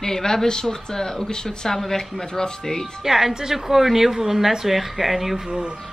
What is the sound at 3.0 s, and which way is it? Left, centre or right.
A woman's voice, centre.